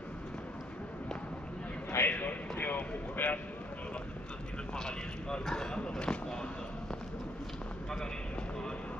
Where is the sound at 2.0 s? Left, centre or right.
Left.